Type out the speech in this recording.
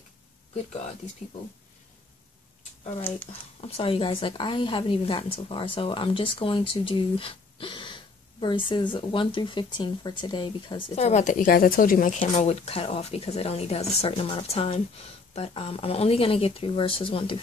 Good God, these people. Alright, I'm sorry you guys, like I haven't even gotten so far, so I'm just going to do verses 1 through 15 for today because it's... Sorry about that, you guys. I told you my camera would cut off because it only does a certain amount of time, but I'm only going to get through verses 1 through